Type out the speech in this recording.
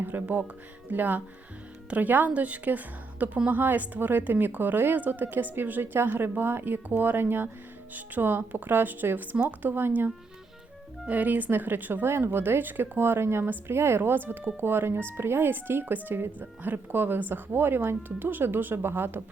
Грибок для трояндочки, допомагає створити мікоризу, таке співжиття гриба і кореня, що покращує всмоктування різних речовин, водички коренями, сприяє розвитку кореню, сприяє стійкості від грибкових захворювань. Тут дуже-дуже багато.